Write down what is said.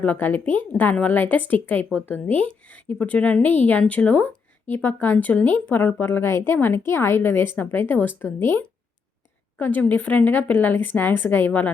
కలిపి దానివల్ల అయితే స్టిక్ అయిపోతుంది. ఇప్పుడు చూడండి, ఈ అంచులు ఈ పక్క అంచుల్ని పొరలు పొరలుగా అయితే మనకి ఆయిల్లో వేసినప్పుడు అయితే వస్తుంది. కొంచెం డిఫరెంట్గా పిల్లలకి స్నాక్స్గా ఇవ్వాలని.